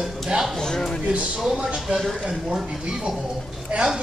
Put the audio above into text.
That one is so much better and more believable, and